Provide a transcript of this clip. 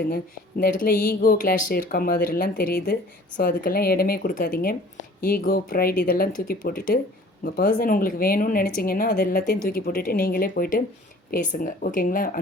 இந்த இடத்துல ego clash இருக்க மாதிரிலாம் தெரியுது. ஸோ அதுக்கெல்லாம் இடமே கொடுக்காதீங்க. ஈகோ, ப்ரைட் இதெல்லாம் தூக்கி போட்டுட்டு உங்கள் பர்சன் உங்களுக்கு வேணும்னு நினச்சிங்கன்னா அது எல்லாத்தையும் தூக்கி போட்டுட்டு நீங்களே போயிட்டு பேசுங்க. ஓகேங்களா?